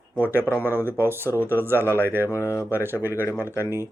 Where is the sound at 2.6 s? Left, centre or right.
Right.